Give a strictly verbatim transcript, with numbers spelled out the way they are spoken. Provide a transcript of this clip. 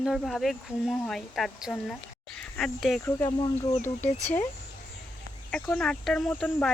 সুন্দরভাবে ঘুমও হয় তার জন্য। আর দেখো কেমন রোদ উঠেছে, এখন আটটার মতন।